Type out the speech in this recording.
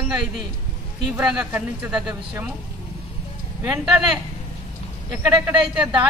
ఇది తీవ్రంగా ఖండించదగ్గ విషయము. వెంటనే ఎక్కడెక్కడైతే దాడి